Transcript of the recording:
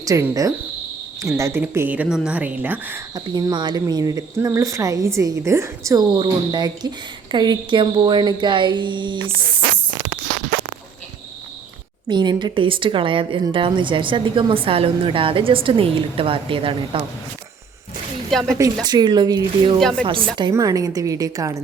ഉണ്ട്. എന്താ ഇതിന് പേരെന്നൊന്നും അറിയില്ല. അപ്പോൾ ഈ 4 മീനെടുത്ത് നമ്മൾ ഫ്രൈ ചെയ്ത് ചോറും ഉണ്ടാക്കി കഴിക്കാൻ പോവാണ് ഗൈസ്. മീനിന്റെ ടേസ്റ്റ് കളയാതെ എന്താണെന്ന് വിചാരിച്ച് അധികം മസാല ഒന്നും ഇടാതെ ജസ്റ്റ് നെയ്യിലിട്ട് വാട്ടിയതാണ് കേട്ടോ. അപ്പോൾ ഇത്രയുള്ള വീഡിയോ. ഫസ്റ്റ് ടൈമാണ് ഇങ്ങനത്തെ വീഡിയോ കാണുന്നത്.